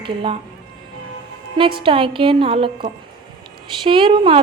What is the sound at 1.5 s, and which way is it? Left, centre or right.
A woman's voice, right.